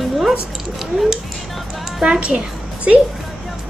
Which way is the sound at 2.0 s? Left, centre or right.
Right.